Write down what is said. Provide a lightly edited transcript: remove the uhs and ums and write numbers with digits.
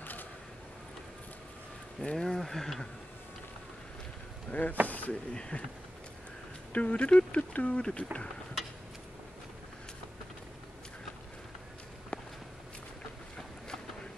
Yeah. Let's see. Do do do do do do do.